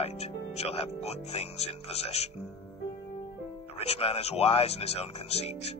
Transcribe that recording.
Shall have good things in possession. The rich man is wise in his own conceit.